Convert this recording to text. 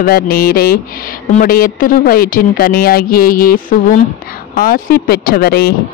நீரே. உம்முடைய திருவயிற்றின் கனியாகிய இயேசுவும் ஆசி பெற்றவரே.